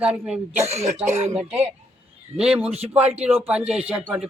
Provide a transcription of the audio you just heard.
దానికి మేము విజ్ఞప్తి చేస్తాము ఏంటంటే, మీ మున్సిపాలిటీలో పనిచేసేటువంటి